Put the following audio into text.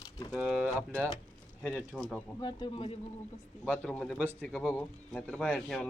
इथं आपल्या ह्याच्यात ठेवून टाकू. बाथरूम मध्ये बघू बसते. बाथरूममध्ये बसते का बघू, नाहीतर बाहेर ठेवायला.